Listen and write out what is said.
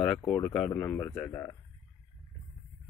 Code card number चढ़ा।